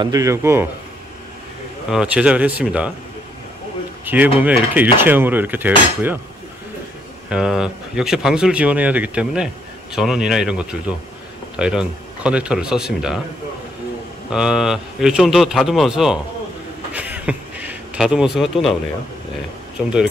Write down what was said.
만들려고 제작을 했습니다. 뒤에 보면 이렇게 일체형으로 이렇게 되어 있고요. 역시 방수를 지원해야 되기 때문에 전원이나 이런 것들도 다 이런 커넥터를 썼습니다. 좀 더 다듬어서가 또 나오네요. 네, 좀 더.